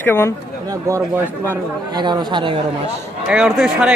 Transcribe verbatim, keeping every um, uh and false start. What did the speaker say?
কেমন? এটা গড় বয়স তোমার এগারো সাড়ে এগারো মাস। এগারো থেকে সাড়ে।